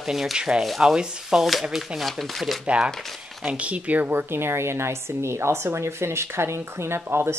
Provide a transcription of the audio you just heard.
In your tray. Always fold everything up and put it back and keep your working area nice and neat. Also, when you're finished cutting, clean up all the